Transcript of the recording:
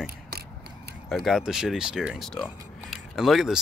I've got the shitty steering still. And look at this.